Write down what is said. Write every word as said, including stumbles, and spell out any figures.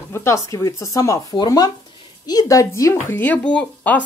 Вытаскивается сама форма. И дадим хлебу остыть.